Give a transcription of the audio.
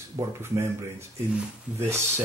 Waterproof membranes in this